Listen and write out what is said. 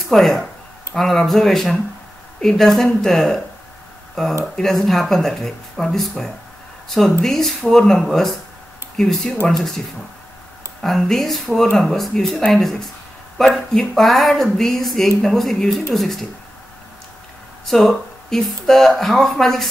Square, on our observation, it doesn't happen that way for this square. So these four numbers gives you 164, and these four numbers gives you 96. But you add these 8 numbers, it gives you 260. So if the half magic